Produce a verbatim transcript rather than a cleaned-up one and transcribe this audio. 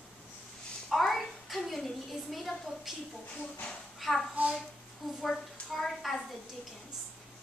Our community is made up of people who have hard, who've worked hard as the dickens.